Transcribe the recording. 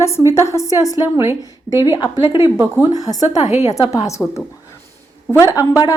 स्मितहास्य असल्यामुळे देवी आपल्याकडे बघून हसत आहे याचा भास होतो. वर अंबाडा.